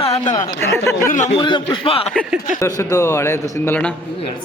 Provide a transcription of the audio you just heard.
ಆ ಥರ. ಇದು ನಮ್ಮೂರಿನ ಪುಷ್ಪ. ವರ್ಷದ್ದು ಹಳೆಯದು ಸಿಂಬಲ್ ಅಣ್ಣ.